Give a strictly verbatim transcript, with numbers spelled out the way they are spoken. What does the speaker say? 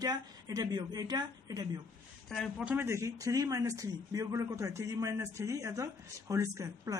এটা, এটা বিয়োগ এটা, এটা বিয়োগ। তাহলে আমি প্রথমে দেখি three minus three বিয়োগ করলে কত হয়? Three minus three এত whole square plus.